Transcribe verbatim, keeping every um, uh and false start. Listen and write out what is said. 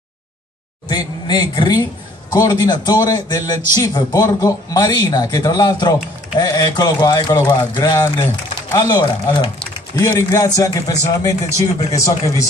De Negri, coordinatore del C I V Borgo Marina, che tra l'altro è, eccolo qua, eccolo qua, grande. Allora, allora, io ringrazio anche personalmente il C I V perché so che vi